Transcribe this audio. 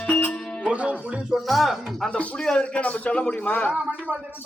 கொடும் புலி சொன்னா அந்த புலி அதற்கே நம்ம சொல்ல முடியுமா? மண்டிபால்.